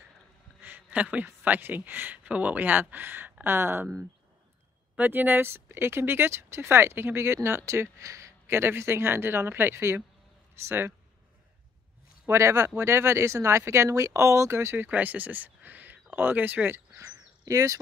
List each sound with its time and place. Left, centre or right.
0.6 s a sound: right
1.2 s speech: right
4.9 s speech: right
12.3 s speech: right
14.9 s speech: right
16.9 s bird: right